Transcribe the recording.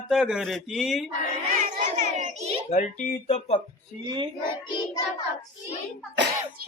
घरटी, घरटीत पक्षी.